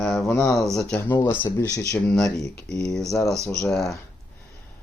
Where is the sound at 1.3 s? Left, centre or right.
Left.